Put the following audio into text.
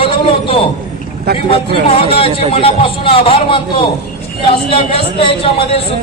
बोलवलो होतो. मी मंत्री महोदयाचे मनापासून आभार मानतो की असल्या व्यस्त याच्यामध्ये सुद्धा.